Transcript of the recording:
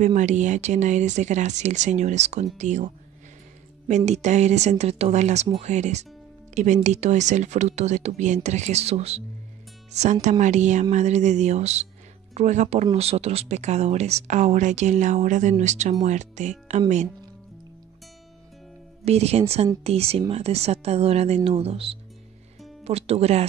María, llena eres de gracia, el Señor es contigo. Bendita eres entre todas las mujeres, y bendito es el fruto de tu vientre, Jesús. Santa María, Madre de Dios, ruega por nosotros pecadores, ahora y en la hora de nuestra muerte. Amén. Virgen Santísima, desatadora de nudos, por tu gracia.